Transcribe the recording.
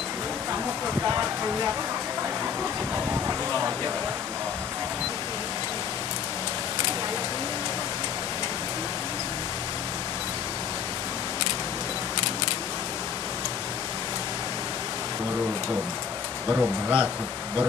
บรมราชบ